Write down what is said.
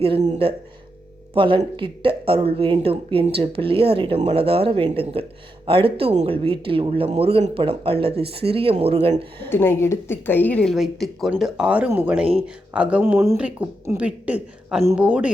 இருந்த பலன் கிட்ட அருள் வேண்டும் என்று பிள்ளையாரிடம் மனதார வேண்டுங்கள். அடுத்து உங்கள் வீட்டில் உள்ள முருகன் படம் அல்லது சிறிய முருகன் தினை எடுத்து கைகளில் வைத்துக்கொண்டு ஆறுமுகனை அகமொன்றி கும்பிட்டு அன்போடு.